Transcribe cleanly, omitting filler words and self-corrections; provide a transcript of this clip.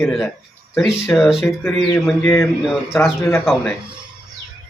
केलेला आहे, तरी शेतकरी म्हणजे त्रासलेला काऊन आहे?